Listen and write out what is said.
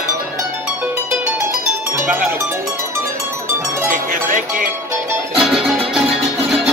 El pájaro que reque.